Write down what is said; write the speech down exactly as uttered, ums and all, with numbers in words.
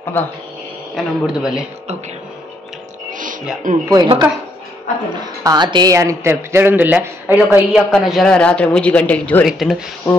ಅಬ್ಬ ನಾನು ಬಿಡ್ದು ಬಲ್ಲೆ. ಓಕೆ. ಹ್ಮ್ ಪೋಯ್ ಬಕ್ಕ. ಆತೆ ಯಾನಿತ್ತೆ ಪಿದಡೊಂದುಲ್ಲ. ಐಲೊಕ ಈ ಅಕ್ಕನ ಜ್ವರ ರಾತ್ರಿ ಮೂಜಿ ಗಂಟೆಗೆ ಜೋರಿತ್ತು.